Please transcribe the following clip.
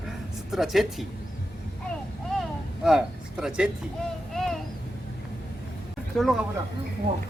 스트라제티. 아, 스트라제티. 저기로 가보자. 우와.